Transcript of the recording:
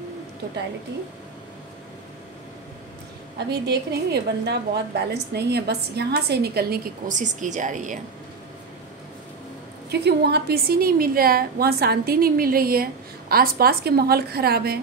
Totality. अभी देख रही हूँ ये बंदा बहुत बैलेंस नहीं है, बस यहाँ से निकलने की कोशिश की जा रही है, क्योंकि वहाँ पीस ही नहीं मिल रहा है, वहाँ शांति नहीं मिल रही है, आसपास के माहौल ख़राब है।